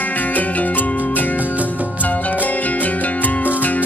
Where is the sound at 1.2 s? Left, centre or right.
Left.